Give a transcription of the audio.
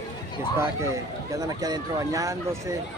Que andan aquí adentro bañándose.